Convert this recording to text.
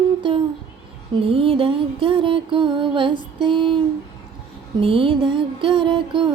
నీ దగ్గరకు వస్తే, నీ దగ్గరకు.